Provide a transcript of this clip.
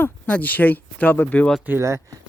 Na dzisiaj to by było tyle.